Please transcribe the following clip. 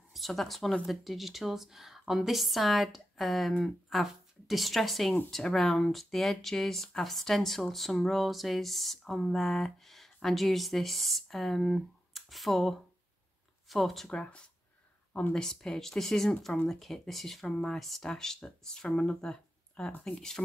So that's one of the digitals. On this side, I've distress inked around the edges. I've stenciled some roses on there and used this photograph on this page. This isn't from the kit, this is from my stash. That's from another, I think it's from